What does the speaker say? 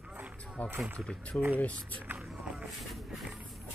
Talking to the tourist.